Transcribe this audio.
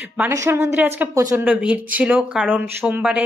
বানেশ্বর মন্দিরে আজকে প্রচন্ড ভিড় ছিল, কারণ সোমবারে।